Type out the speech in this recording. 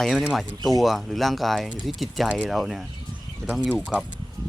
ไม่ได้หมายถึงตัวหรือร่างกายอยู่ที่จิตใจเราเนี่ย จะต้องอยู่กับ